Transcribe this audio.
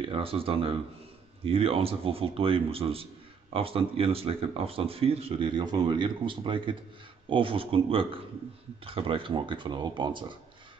En as ons dan nou hierdie aansig wil voltooi, moes ons afstand 1 is gelyk aan afstand 4, so die reël van ooreenkoms gebruik het, of ons kon ook gebruik gemaak het van 'n hulpaansig.